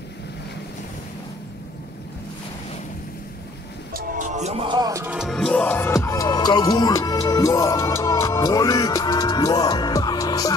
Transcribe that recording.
Yamaha, noir. Cagoule, noir. Brolic, noir.